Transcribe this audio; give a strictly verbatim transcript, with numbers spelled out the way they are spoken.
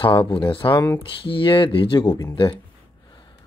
사분의 삼 t의 네 제곱인데.